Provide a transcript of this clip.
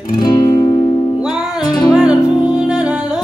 What a wonderful.